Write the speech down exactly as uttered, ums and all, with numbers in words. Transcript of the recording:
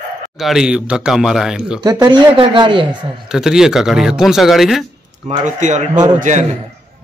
गाड़ी धक्का मारा है इनको? तेतरिये का गाड़ी है सर। तेतरिये का गाड़ी है। कौन सा गाड़ी है? मारुति अल्टो जैन है।